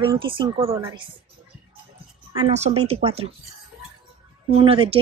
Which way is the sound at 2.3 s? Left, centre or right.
Right.